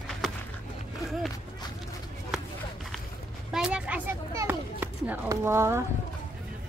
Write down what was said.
Banyak asapnya nih. Ya Allah.